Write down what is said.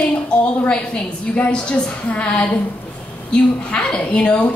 All the right things. You guys just had it, you know?